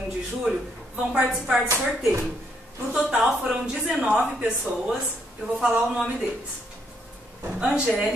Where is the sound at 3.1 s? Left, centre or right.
Centre.